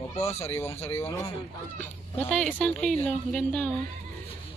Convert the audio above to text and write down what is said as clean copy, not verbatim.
Opo, sariwang-sariwang, ma'am. Kuha tayo isang kilo. Ang ganda oh.